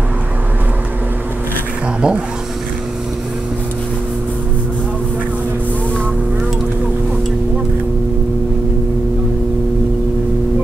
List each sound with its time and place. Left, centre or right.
2.0 s speech: centre